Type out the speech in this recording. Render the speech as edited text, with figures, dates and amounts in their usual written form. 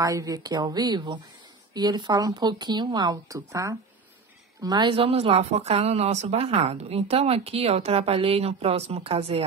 Live aqui ao vivo e ele fala um pouquinho alto, tá? Mas vamos lá focar no nosso barrado. Então, aqui, ó, eu trabalhei no próximo caseado.